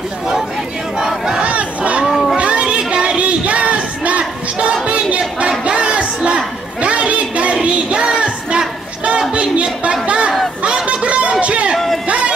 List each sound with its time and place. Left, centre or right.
0.9 s battle cry: centre
1.4 s crowd: right
2.0 s cat: centre
2.3 s a sound: right
9.3 s music: right
10.0 s a sound: right